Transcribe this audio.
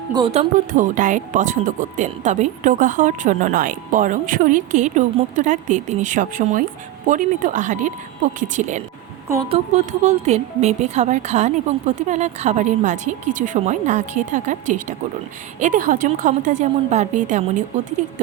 Gautam Buddha diet পছন্দ করতেন, তবে রোগা হওয়ার জন্য নয়, বরং শরীরকে রোগমুক্ত রাখতে তিনি সবসময় পরিমিত আহারের পক্ষে ছিলেন। গৌতম বুদ্ধ বলতেন, মেপে খাবার খান এবং প্রতিবেলা খাবারের মাঝে কিছু সময় না খেয়ে থাকার চেষ্টা করুন। এতে হজম ক্ষমতা যেমন বাড়বে, তেমনই অতিরিক্ত।